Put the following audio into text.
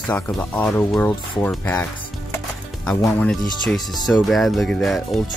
Stock of the Autoworld 4-packs. I want one of these chases so bad. Look at that. Ultra.